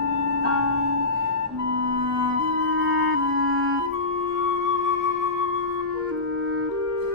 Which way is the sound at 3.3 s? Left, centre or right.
Right.